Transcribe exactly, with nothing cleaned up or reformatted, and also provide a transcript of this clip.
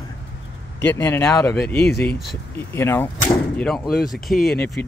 Getting in and out of it easy, you know, you don't lose the key, and if you